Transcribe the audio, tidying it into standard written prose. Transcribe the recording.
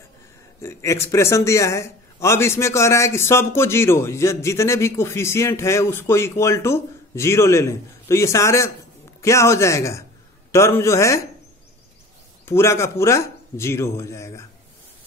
Expression दिया है। अब इसमें कह रहा है कि सबको जीरो, जितने भी कोफिशिएंट है उसको equal to zero ले लें, तो ये सारे क्या हो जाएगा, टर्म जो है पूरा का पूरा जीरो हो जाएगा।